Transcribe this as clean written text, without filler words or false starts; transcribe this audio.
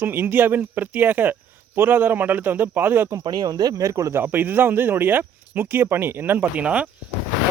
இந்தியாவின் பிரத்யேக பொருளாதார மண்டலத்தை வந்து பாதுகாக்கும் பணியை வந்து மேற்கொள்ளுது. அப்போ இதுதான் வந்து இதனுடைய முக்கிய பணி. என்னன்னு பார்த்தீங்கன்னா,